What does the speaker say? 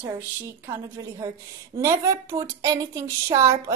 She cannot really hurt. Never put anything sharp.